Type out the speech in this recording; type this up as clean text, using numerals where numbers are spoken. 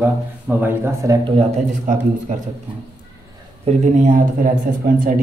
Mobile का select हो जाता है जिसका आप यूज़ कर सकते हैं। फिर भी नहीं आया तो फिर access point setting.